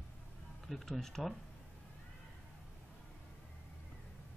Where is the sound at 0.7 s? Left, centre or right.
Centre.